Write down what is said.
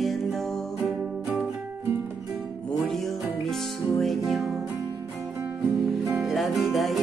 Murió mi sueño, la vida.